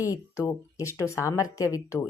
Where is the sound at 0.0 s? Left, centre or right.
Left.